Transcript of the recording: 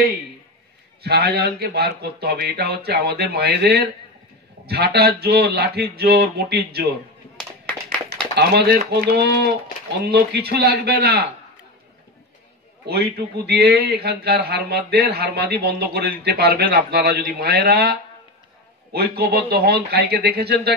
এই শাহজাহানকে বার করতে হবে। এটা হচ্ছে আমাদের মায়েদের ঝাঁটার জোর, লাঠির জোর, মুটির জোর। আমাদের কোনো অন্য কিছু লাগবে না, ওইটুকু দিয়েই এখানকার হারমাদদের হারমাদি বন্ধ করে দিতে পারবেন আপনারা যদি মায়েরা ঐক্যবদ্ধ হন। কালকে দেখেছেন তো।